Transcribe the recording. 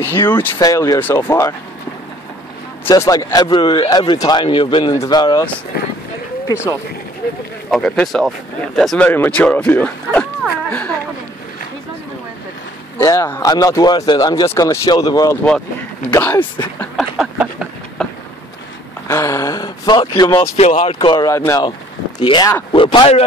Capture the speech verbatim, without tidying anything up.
Huge failure so far. Just like every every time you've been in the Faroes. Piss off. Okay, piss off. Yeah. That's very mature of you. He's not even worth it. Yeah, I'm not worth it. I'm just gonna show the world what, guys. Fuck, you must feel hardcore right now. Yeah, we're pirates!